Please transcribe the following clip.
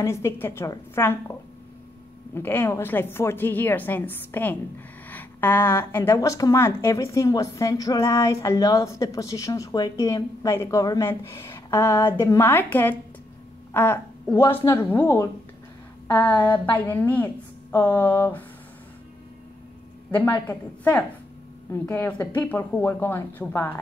Dictator, Franco. Okay, it was like 40 years in Spain. And that was command. Everything was centralized. A lot of the positions were given by the government. The market was not ruled by the needs of the market itself, okay, of the people who were going to buy.